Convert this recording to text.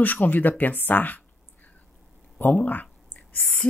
Nos convida a pensar, vamos lá, se